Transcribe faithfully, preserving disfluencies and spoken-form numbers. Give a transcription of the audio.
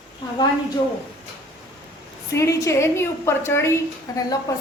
આ વાની જોવો સીડી છે, એની ઉપર ચડી અને લપસ.